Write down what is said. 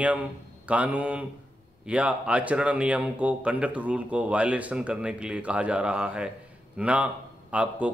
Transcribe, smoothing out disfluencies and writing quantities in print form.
नियम, कानून या आचरण नियम को, कंडक्ट रूल को वायलेशन करने के लिए कहा जा रहा है, ना आपको।